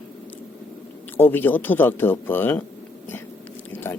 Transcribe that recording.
OBD 오토닥터 어플, 일단.